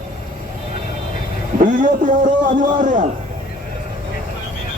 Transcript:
ಬಿಜೆಪಿಯವರು ಅನಿವಾರ್ಯ.